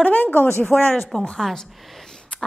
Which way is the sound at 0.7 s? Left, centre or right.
Left.